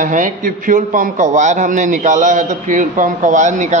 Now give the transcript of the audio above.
है कि fuel pump का वायर हमने निकाला है, तो फ्यूल पंप का वायर निकाल।